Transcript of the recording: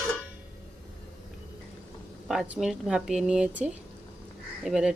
5 minute ভাপিয়ে নিয়েছি। এবারে।